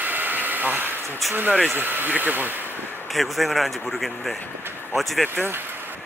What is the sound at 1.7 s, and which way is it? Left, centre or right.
Speech, right.